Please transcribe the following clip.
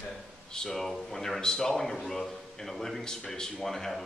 So when they're installing a roof in a living space, you want to have a